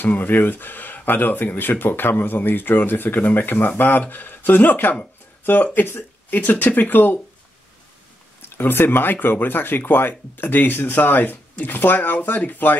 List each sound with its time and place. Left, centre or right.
0.0 s speech: left
8.4 s speech: left